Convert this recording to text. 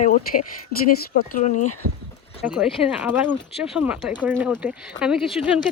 ওঠে জিনিসপত্র নিয়ে। দেখো এখানে আবার উঠছে, সব মাথায় করে নিয়ে ওঠে। আমি কিছু জনকে।